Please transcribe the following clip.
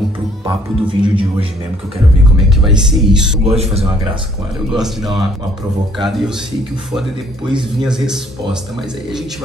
Pro papo do vídeo de hoje mesmo, que eu quero ver como é que vai ser isso. Eu gosto de fazer uma graça com ela, eu gosto de dar uma provocada e eu sei que o foda é depois vir as respostas, mas aí a gente vai.